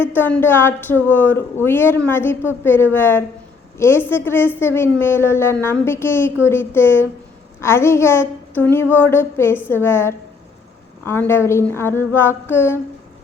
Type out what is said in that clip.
தொண்டு ஆற்றுவோர் உயர் மதிப்பு பெறுவர். இயேசு கிறிஸ்துவின் மேலுள்ள நம்பிக்கையை குறித்து அதிக துணிவோடு பேசுவர். ஆண்டவரின் அருள்வாக்கு.